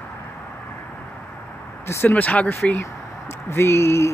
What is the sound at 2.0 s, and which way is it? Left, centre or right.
Speech, left.